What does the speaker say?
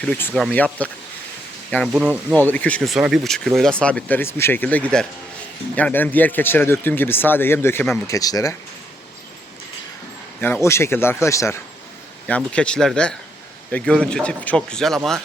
Kilo 300 gramı yaptık. Yani bunu ne olur 2-3 gün sonra 1,5 kiloyla sabitleriz. Bu şekilde gider. Yani benim diğer keçilere döktüğüm gibi sade yem dökemem bu keçilere. Yani o şekilde arkadaşlar. Yani bu keçilerde görüntü tip çok güzel ama.